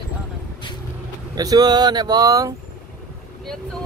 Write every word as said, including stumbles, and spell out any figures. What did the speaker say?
ជំរាបសួរអ្នកបង។